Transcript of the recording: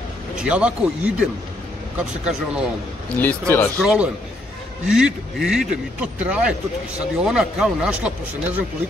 Znači ja ovako idem, kako se kaže ono... Listiraš. Scrollujem. I idem, i idem, i to traje, i sad je ona kao našla posle ne znam koliko.